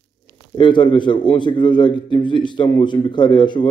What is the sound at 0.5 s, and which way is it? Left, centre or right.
A man's voice, centre.